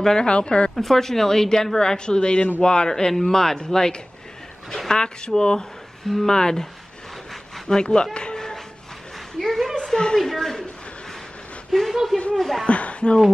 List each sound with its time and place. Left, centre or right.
0.0 s a woman's voice: centre
0.7 s a woman's voice: centre
6.0 s speech: centre
9.4 s a woman's voice: centre
11.7 s speech: centre
12.6 s speech: left